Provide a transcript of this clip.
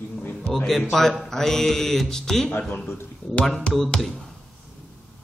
Okay, IIHT @123. 123.